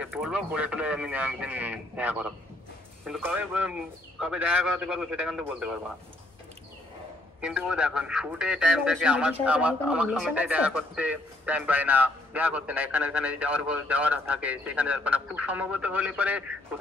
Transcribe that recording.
বলবো, বলে টলে আমি একদিন দেখা করাবো, কিন্তু কবে কবে দেখা করাতে পারবো সেটা কিন্তু বলতে পারবো না। কিন্তু ও দেখুন শুটে টাইম থাকে, আমার আমার সঙ্গে তাই দেখা করতে টাইম পায় না, দেখা করতে না, এখানে এখানে যাওয়ার যাওয়ার থাকে, সেখানে যাওয়ার পায় না। খুব সম্ভবত হলে পরে।